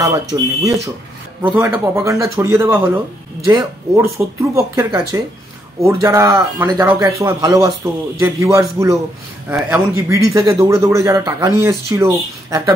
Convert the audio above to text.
করাবার জন্যে, বুঝেছো? প্রথমে একটা প্রপাগান্ডা ছড়িয়ে দেওয়া হলো যে ওর শত্রুপক্ষের কাছে ওর যারা, মানে যারা ওকে একসময় ভালোবাসতো, যে ভিউয়ার্সগুলো, এমনকি বিডি থেকে দৌড়ে দৌড়ে যারা টাকা নিয়ে এসেছিল একটা।